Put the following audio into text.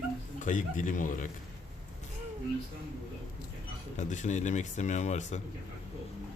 Kayık dilim olarak. Ha, dışını ellemek istemeyen varsa.